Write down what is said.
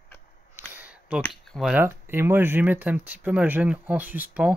Donc voilà, et moi je vais mettre un petit peu ma gêne en suspens.